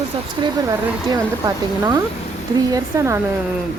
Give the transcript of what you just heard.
Subscriber வர்றதுக்கே வந்து பார்த்திங்கன்னா 3 இயர்ஸாக நான்.